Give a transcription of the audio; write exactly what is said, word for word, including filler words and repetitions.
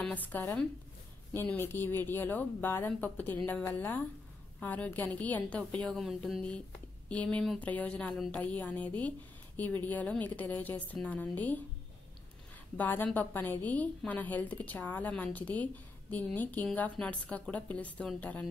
నమస్కారం. నేను మీకు ఈ వీడియోలో బాదం పప్పు తినడం వల్ల ఆరోగ్యానికి ఎంత ఉపయోగం ఉంటుంది, ఏమేమి ప్రయోజనాలు ఉంటాయి అనేది ఈ వీడియోలో మీకు తెలియజేస్తున్నానండి. బాదం పప్పు అనేది మన హెల్త్కి చాలా మంచిది. దీనిని కింగ్ ఆఫ్ నట్స్గా కూడా పిలుస్తూ ఉంటారండి.